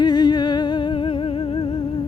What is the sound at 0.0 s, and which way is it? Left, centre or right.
Music, centre.